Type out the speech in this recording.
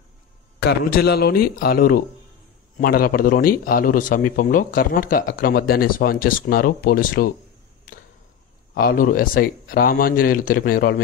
కర్నూలు జిల్లాలోని ఆలూరు మండల పరిధిలోని ఆలూరు సమీపంలో కర్ణాటక అక్రమ మద్యాన్ని స్వాధీనం చేసుకున్నారు పోలీసులు. ఆలూరు ఎస్ఐ రామాంజనేయులు తెలిపిన వివరాలు.